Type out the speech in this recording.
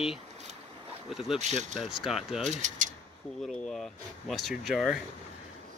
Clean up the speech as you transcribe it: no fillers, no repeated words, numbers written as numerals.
With the lip chip that Scott dug. Cool little mustard jar.